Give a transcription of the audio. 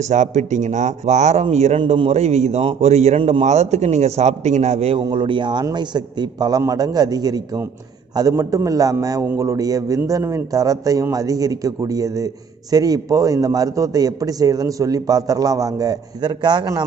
சாப்பிட்டீங்கன்னா வாரம் 2 முறை விகிதம் ஒரு 2 மாதத்துக்கு நீங்கள் சாப்பிட்டீங்கன்னாவே உங்களுடைய ஆண்மை சக்தி பல மடங்கு அதிகரிக்கும். அது மட்டும் இல்லாமல் உங்களுடைய விந்தணுவின் தரத்தையும் அதிகரிக்கக்கூடியது. சரி, இப்போது இந்த மருத்துவத்தை எப்படி செய்யறதுன்னு சொல்லி பார்த்துடலாம் வாங்க. இதற்காக நாம்